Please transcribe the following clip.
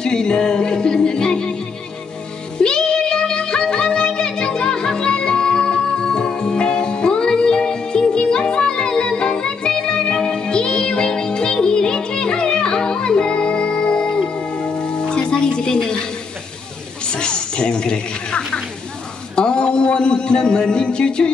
Chuina. Mina hāngkhangai kachungkha hānglala. Wonyur thingthing wan sālala mangacheimara. Iwui ning hi rithuihaira awona. Sāsāki jidena. Sas, themkharek. Awonna maningchuichui.